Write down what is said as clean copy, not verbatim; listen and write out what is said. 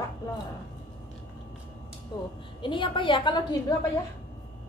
Lah. Tuh, ini apa ya? Kalau di Indo apa ya?